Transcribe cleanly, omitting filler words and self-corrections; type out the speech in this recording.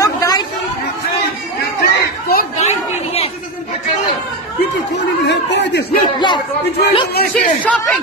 Coke Diet P रही है। People can't even help buy this. Look, Look, she's shopping.